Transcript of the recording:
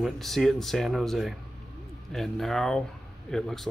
Went to see it in San Jose, and now it looks